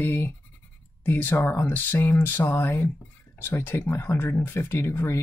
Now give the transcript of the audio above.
These are on the same side. So I take my 150 degree.